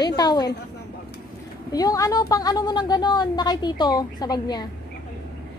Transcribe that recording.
Yung towel. Yung ano, pang ano mo ng ganon, na kay Tito, sa bag niya.